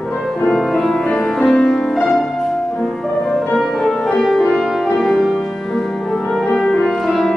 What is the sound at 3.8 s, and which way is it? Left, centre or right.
Music, centre.